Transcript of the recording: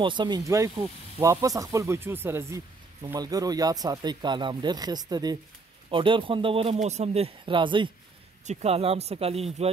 موسم انجوای کو، واپس خپل بچو سره ځي. نو ملګرو یاد ساتئ، کالام ډېر ښایسته دی او ډېر خوندور موسم دی. راځئ چې کالام سږکال انجوای.